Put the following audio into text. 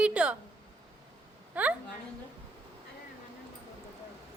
Sweet? ಹಾಂ.